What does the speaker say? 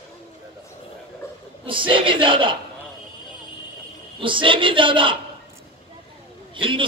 उससे भी ज्यादा, उससे भी ज्यादा। हिंदू।